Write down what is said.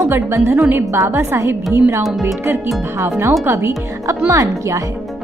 गठबंधनों ने बाबा साहेब भीमराव अंबेडकर की भावनाओं का भी अपमान किया है।